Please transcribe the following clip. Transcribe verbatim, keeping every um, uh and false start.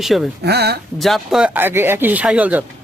বেশি হবে। হ্যাঁ। জাত তো এক- একই শাহিওয়াল জাত।